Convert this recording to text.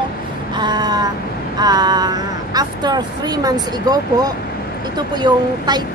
After 3 months ago po, ito po yung title.